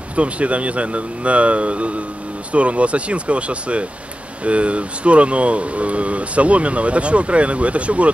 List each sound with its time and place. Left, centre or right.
0.1 s speech: right